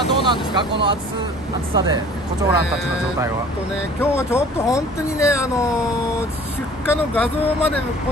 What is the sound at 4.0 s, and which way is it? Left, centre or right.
Speech, centre.